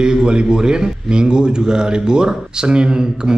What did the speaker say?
Gue liburin, Minggu juga libur, Senin.